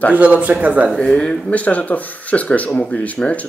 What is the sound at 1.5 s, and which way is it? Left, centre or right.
Speech, left.